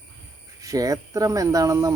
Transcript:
ക്ഷേത്രം എന്താണെന്ന്.